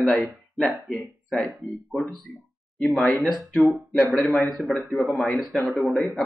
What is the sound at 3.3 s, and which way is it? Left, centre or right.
Speech, centre.